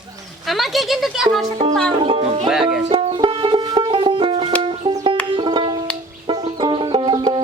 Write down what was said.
আমাকে কিন্তু কেউ হাসাতে পারোনি। ভাই আগে আসে।